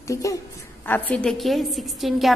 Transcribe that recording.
ठीक है। अब फिर देखिए 16 क्या।